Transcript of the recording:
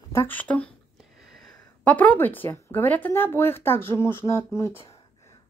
Так что попробуйте. Говорят, и на обоях также можно отмыть.